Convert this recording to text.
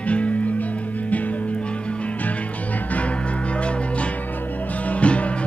(no speech)